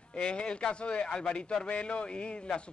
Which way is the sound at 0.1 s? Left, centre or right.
Left.